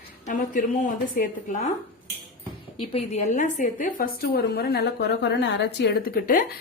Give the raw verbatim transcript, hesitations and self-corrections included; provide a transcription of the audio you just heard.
நம்ம திரும்பவும் வந்து சேர்த்துக்கலாம். இப்போ இது எல்லாம் சேர்த்து ஃபர்ஸ்ட் ஒரு முறை நல்லா கொர கொரன்னு அரைச்சி எடுத்துக்கிட்டு.